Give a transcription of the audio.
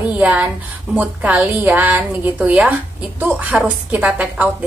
Kalian, mood kalian gitu ya, itu harus kita take out.